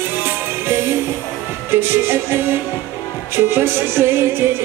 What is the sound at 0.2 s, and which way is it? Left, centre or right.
Music, right.